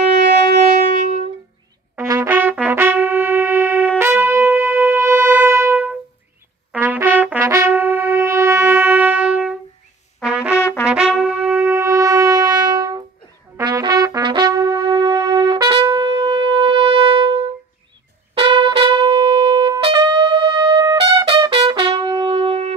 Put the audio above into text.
(no speech)